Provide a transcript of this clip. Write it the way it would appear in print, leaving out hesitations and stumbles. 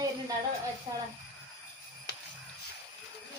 വരുന്നുണ്ട്, അവിടെ വെച്ചാളെ.